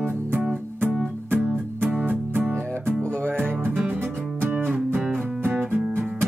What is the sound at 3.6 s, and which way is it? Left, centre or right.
Music, right.